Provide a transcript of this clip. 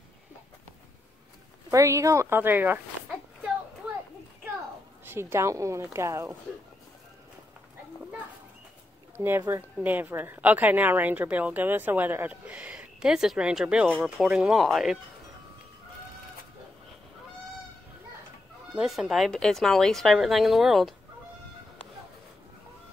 Where are you going? Oh, there you are. I don't want to go. She don't want to go. Never, never. Okay, now Ranger Bill, give us a weather update. This is Ranger Bill reporting live. Listen, babe, it's my least favorite thing in the world.